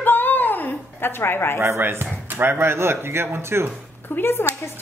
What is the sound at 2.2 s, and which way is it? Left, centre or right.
Speech, right.